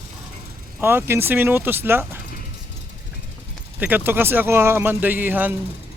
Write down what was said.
Ah, 15 minutos la. Tikadto kasi ako ha Amandayehan.